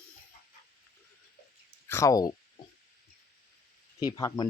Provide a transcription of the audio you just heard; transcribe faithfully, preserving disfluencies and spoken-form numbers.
เข้า ที่พักเหมือน